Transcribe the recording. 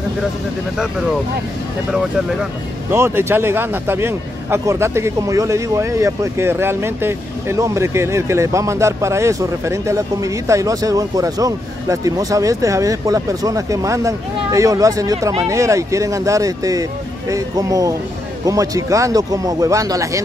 Sentir así sentimental, pero siempre voy a echarle ganas. No, echarle ganas, está bien. Acordate que como yo le digo a ella, pues que realmente el hombre, el que les va a mandar para eso, referente a la comidita, y lo hace de buen corazón. Lastimosamente, a veces por las personas que mandan, ellos lo hacen de otra manera y quieren andar como achicando, como ahuevando a la gente.